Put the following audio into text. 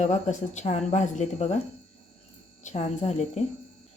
बघा कसं छान भाजले ते बघा, छान झाले ते.